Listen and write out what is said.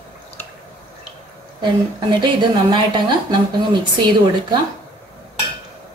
എന്നിട്ട് ഇത് നന്നായിട്ടങ്ങ് നമുക്കങ്ങ് മിക്സ് ചെയ്ത് കൊടുക്കാം.